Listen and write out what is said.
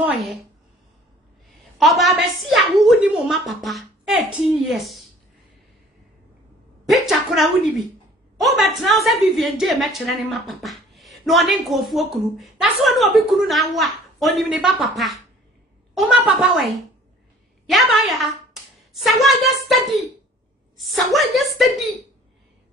Ɔyɛ ɔbaa bɛsi a wowu ni mo ma papa 18 years picture kora wo ni bi. Wobɛtena wo sɛ Vivian J mɛkyerɛ ne ma papa na ɔne nkurɔfoɔ kunu na so ɔne obi kunu na awo a onim ne ba papa. Woma papa wɛn yɛba yɛ sɛ woanyɛ steady, sɛ woanyɛ steady.